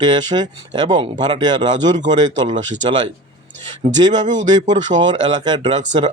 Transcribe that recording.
আসে এবং ভাড়াটিয়া রাজুর ঘরে তল্লাশি চালায়। যেভাবে উদয়পুর শহর এলাকায় ড্রাগসের